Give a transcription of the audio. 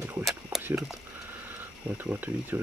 Не хочет фокусироваться. Вот, видите,